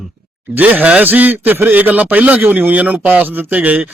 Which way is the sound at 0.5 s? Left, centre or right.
Right.